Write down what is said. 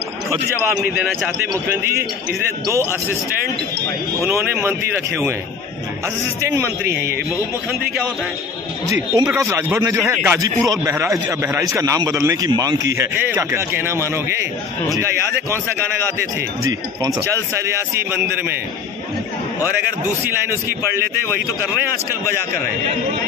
खुद जवाब नहीं देना चाहते मुख्यमंत्री, इसलिए दो असिस्टेंट उन्होंने मंत्री रखे हुए हैं। असिस्टेंट मंत्री हैं ये, उप मुख्यमंत्री क्या होता है? जी, ओम प्रकाश राजभर ने जो है गाजीपुर और बहराइच का नाम बदलने की मांग की है, क्या कहना मानोगे? उनका याद है कौन सा गाना गाते थे? जी, कौन सा? चल सन्यासी मंदिर में। और अगर दूसरी लाइन उसकी पढ़ लेते, वही तो कर रहे हैं आजकल, बजा कर रहे हैं।